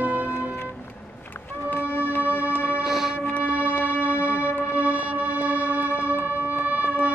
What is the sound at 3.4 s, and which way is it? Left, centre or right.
Music, right.